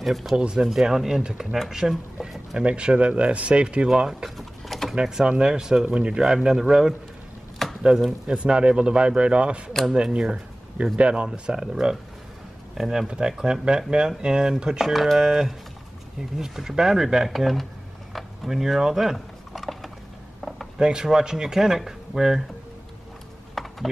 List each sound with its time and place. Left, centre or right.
0.0 s speech: centre
0.4 s a man's voice: centre
0.7 s speech: centre
4.9 s speech: centre
7.6 s a sound: centre
8.3 s a man's voice: centre
14.9 s speech: centre
18.1 s a sound: centre
20.7 s speech: centre
23.5 s a sound: centre